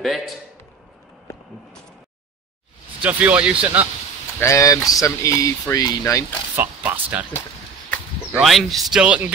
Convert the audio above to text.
Bit. Duffy, what are you sitting at? 73.9. Fuck bastard. Ryan, still looking